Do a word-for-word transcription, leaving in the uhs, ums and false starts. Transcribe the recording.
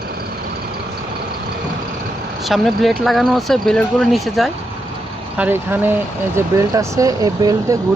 সামনে ব্লেড লাগানো আছে, ব্লেডগুলো নিচে যায়। আর এখানে এই যে বেল্ট আছে, এই বেল্টে ঘুরে।